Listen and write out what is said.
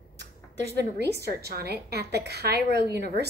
There's been research on it at the Cairo University.